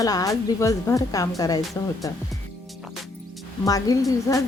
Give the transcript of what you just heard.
मला आज दिवसभर काम करायचं होतं. मागील दिवसात.